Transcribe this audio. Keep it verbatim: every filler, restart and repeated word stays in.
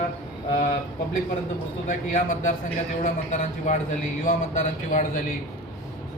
पब्लिकपर्यंत पोहोचवता की या मतदारसंघात एवढ्या मतदारांची वाढ झाली, युवा मतदारांची वाढ झाली.